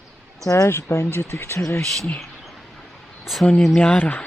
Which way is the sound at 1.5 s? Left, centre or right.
Left.